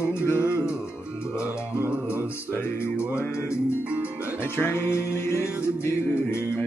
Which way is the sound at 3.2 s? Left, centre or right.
Left.